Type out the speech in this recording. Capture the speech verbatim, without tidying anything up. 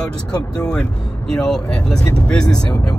Just come through and, you know, and let's get the business and, and,